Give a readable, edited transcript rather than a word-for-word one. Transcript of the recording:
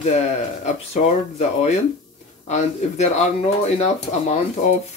Absorb the oil, and if there are no enough amount of